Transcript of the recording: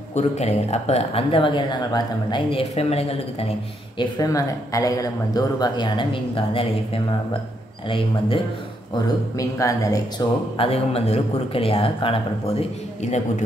குறுக்கலைகள். அப்போ அந்த வகையில் நாங்கள் பார்த்தோம்னா இந்த எஃப்எம் அலைகளுக்கு தானே, எஃப்எம் அலைகளும் வந்து ஒரு வகையான மின்காந்த அலை. எஃப்எம் அலையும் வந்து ஒரு மின்காந்த அலை. ஸோ அதுவும் வந்து ஒரு குறுக்கலையாக காணப்படும் போது இந்த கூற்று.